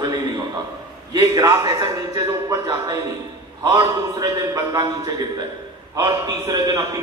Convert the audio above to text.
ही नहीं होता। ये ग्राफ ऐसा नीचे से ऊपर जाता ही नहीं, हर दूसरे दिन बंदा नीचे गिरता है, हर तीसरे दिन अपनी।